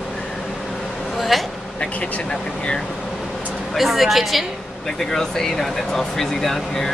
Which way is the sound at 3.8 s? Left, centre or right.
Centre.